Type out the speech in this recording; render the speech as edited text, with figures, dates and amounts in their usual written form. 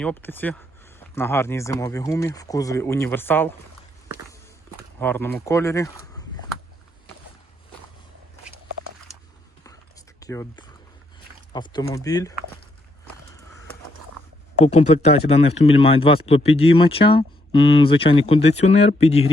Оптиці, на гарній зимовій гумі, в кузові універсал, в гарному кольорі. Ось такий от автомобіль. По комплектації даний автомобіль має два склопідіймача, звичайний кондиціонер, підігрів.